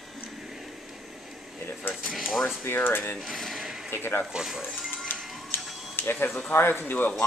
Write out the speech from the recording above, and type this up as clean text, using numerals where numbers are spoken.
Hit it first with Aura Sphere and then take it out Corsola. Yeah, because Lucario can do a lot.